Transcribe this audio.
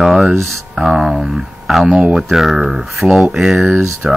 Does. I don't know what their float is, their